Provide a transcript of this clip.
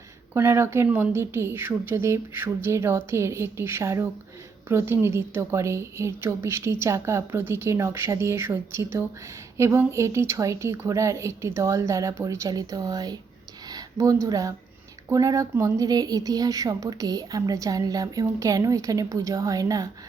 কোনারকের মন্দিরটি সূর্যদেব সূর্যের রথের একটি স্মারক প্রতিনিধিত্ব করে। এর 24টি চাকা প্রতীকী নকশা দিয়ে সজ্জিত এবং এটি 6টি ঘোড়ার একটি দল দ্বারা পরিচালিত হয়। বন্ধুরা, কোনারক মন্দিরের ইতিহাস সম্পর্কে আমরা জানলাম এবং কেন এখানে পুজো হয় না।